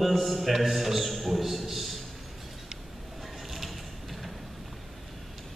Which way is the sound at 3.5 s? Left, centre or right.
Centre.